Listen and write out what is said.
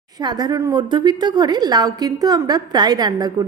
সাধারণ মধ্যবিত্ত ঘরে লাউ কিন্তু আমরা প্রায় রান্না করি।